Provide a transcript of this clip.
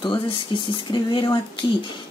Todas que se inscreveram aqui.